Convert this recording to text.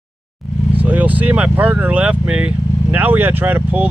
So you'll see my partner left me. Now we gotta try to pull